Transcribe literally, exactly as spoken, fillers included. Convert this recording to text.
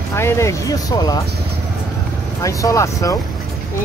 A energia solar, a insolação.